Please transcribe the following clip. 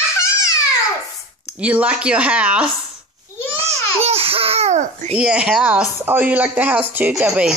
House. You like your house? Yeah. Your house. Your house. Oh, you like the house too, Gabby?